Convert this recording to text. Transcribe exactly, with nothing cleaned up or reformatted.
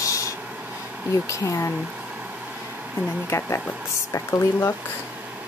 You can, and then you got that like speckly look.